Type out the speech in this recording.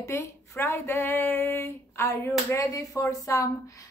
Happy Friday! Are you ready for some